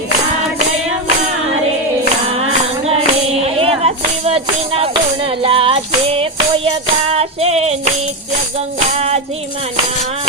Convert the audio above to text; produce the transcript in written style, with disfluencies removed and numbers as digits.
આજે અમારે આંગણે. એવા શિવજીના ગુણ લાજે કોઈ ગાશે, નિત્ય ગંગાજી.